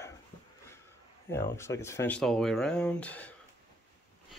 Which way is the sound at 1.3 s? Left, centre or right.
Centre.